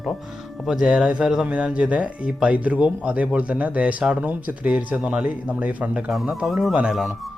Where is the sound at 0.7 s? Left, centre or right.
Centre.